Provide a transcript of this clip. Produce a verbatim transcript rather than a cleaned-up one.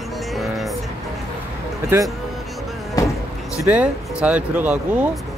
음. 하여튼 집에 잘 들어가고.